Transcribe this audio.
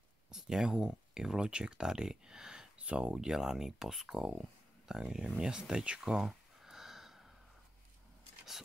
Sněhu i vloček tady jsou dělaný poskou. Takže městečko s